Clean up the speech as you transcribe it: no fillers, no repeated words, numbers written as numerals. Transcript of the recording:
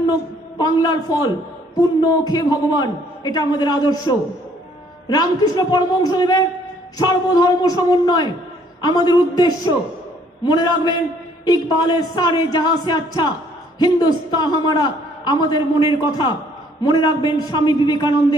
বাংলার ফল, পুণ্য খেয়ে ভগবান, এটা আমাদের আদর্শ। রামকৃষ্ণ পরমহংসদেবের সর্বধর্ম সমন্বয় আমাদের উদ্দেশ্য। মনে রাখবেন, ইকবালের সারে জাহাঁ সে আচ্ছা হিন্দুস্তান হামারা আমাদের মনের কথা। মনে রাখবেন, স্বামী বিবেকানন্দের।